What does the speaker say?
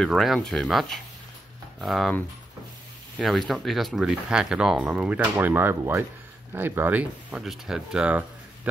Around too much. You know, he doesn't really pack it on. I mean, we don't want him overweight. Hey, buddy, I just had